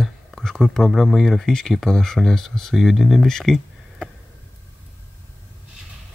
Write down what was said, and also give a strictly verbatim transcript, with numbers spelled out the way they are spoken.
Kažkur problema yra fyškiai panašu, nes sujudini biškį.